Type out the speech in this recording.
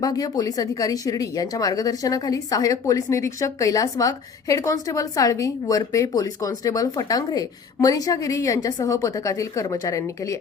विभागीय पोलीस अधिकारी शिर्डी यांच्या मार्गदर्शनाखाली सहाय्यक पोलीस निरीक्षक Kailas Wagh, head constable Salvi Varpe, police constable Phatangare, Manisha Giri यांच्यासह पथकातील कर्मचाऱ्यांनी केली आहे.